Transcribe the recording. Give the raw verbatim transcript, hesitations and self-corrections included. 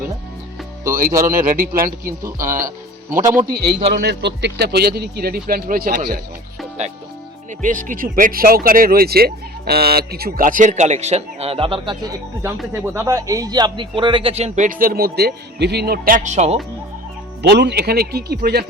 না। তো এই ধরনের রেডি প্ল্যান্ট কিন্তু আহ, মোটামুটি এই ধরনের প্রত্যেকটা প্রজাতিরই কি রেডি প্ল্যান্ট রয়েছে আপনার কাছে? একদম। এখানে বেশ কিছু বেড সহকারে রয়েছে আহ, কিছু গাছের কালেকশন। দাদার কাছে একটু জানতে চাইবো, দাদা এই যে আপনি করে রেখেছেন বেডসের মধ্যে বিভিন্ন ট্যাগ সহ, বলুন এখানে কি কি প্রজাতি?